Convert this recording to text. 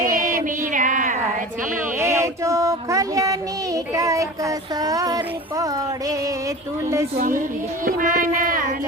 બિરાજે. ચોખલિયાની ટાઈક sir પડે તુલસી માના.